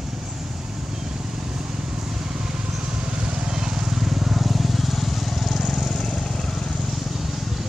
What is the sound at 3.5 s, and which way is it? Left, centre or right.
Vehicle, right.